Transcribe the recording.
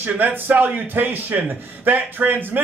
That salutation, that transmission.